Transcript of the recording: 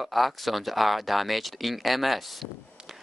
Axons are damaged in MS.